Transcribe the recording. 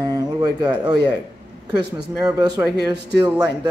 And what do I got? Oh yeah, Christmas Mirabus right here, still lightened